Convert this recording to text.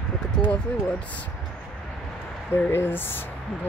Look at the lovely woods. There is